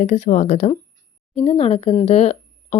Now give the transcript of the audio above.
സ്വാഗതം. ഇന്ന് നടക്കുന്നത്.